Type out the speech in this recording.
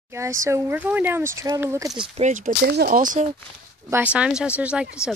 Guys, so we're going down this trail to look at this bridge, but there's also, by Simon's house, there's like this a